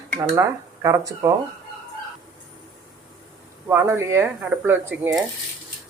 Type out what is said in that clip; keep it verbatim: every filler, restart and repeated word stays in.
நல்லா கரைச்சிப்போம். வானொலியை அடுப்பில் வச்சுக்கங்க.